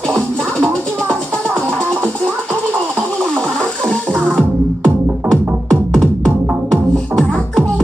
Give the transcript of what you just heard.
モンキーモンスタロ絶対徹夜。 Everyday every night トラックメーカー。トラックメー。